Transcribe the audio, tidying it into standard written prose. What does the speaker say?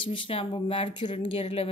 Geçmişten bu Merkür'ün gerileme.